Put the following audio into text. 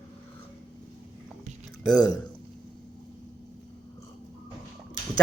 เออ